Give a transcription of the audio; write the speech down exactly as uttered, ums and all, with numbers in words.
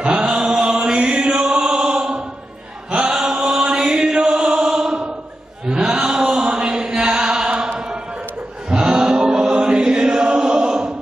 I want it all. I want it all. And I want it now. I want it all.